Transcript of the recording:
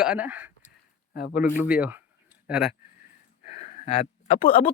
Ana. Punog lubi oh. Tara. At apo abot.